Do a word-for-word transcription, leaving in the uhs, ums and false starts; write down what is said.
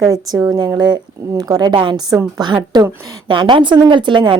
വെച്ചു. ഞങ്ങൾ കുറേ ഡാൻസും പാട്ടും. ഞാൻ ഡാൻസൊന്നും കളിച്ചില്ല. ഞാൻ.